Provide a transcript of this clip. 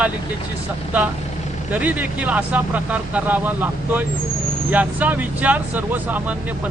पालिकेची सत्ता तरी देखील असा प्रकार करावा लागतोय, याचा विचार सर्वसामान्य.